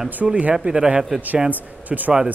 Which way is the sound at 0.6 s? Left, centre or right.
Right.